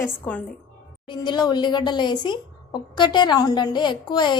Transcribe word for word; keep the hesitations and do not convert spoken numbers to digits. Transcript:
వేసుకోండి. ఇందులో ఉల్లిగడ్డలు వేసి ఒక్కటే రౌండ్ అండి, ఎక్కువ.